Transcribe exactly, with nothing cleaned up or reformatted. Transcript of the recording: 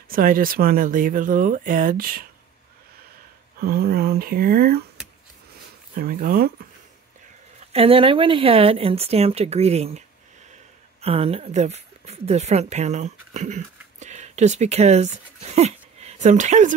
So I just want to leave a little edge all around here. There we go. And then I went ahead and stamped a greeting on the, the front panel, just because sometimes